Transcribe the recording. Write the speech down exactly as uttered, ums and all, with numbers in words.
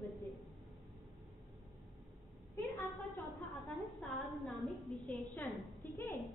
बच्चे। फिर आपका चौथा आता है सार्वनामिक विशेषण, ठीक है।